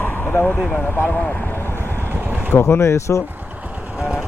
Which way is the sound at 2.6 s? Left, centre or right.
Left.